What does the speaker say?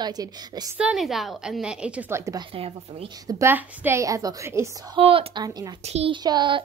Excited. The sun is out and then it's just like the best day ever for me. The best day ever. It's hot. I'm in a t-shirt.